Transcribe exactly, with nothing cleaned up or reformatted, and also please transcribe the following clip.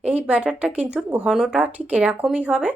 এই ব্যাটারটা কিন্তু ঘনটা ঠিক এরকমই হবে।